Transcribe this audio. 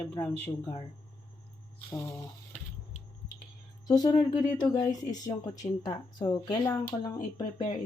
Brown sugar. So, susunod ko dito guys is yung kutsinta. So, kailangan ko lang i-prepare.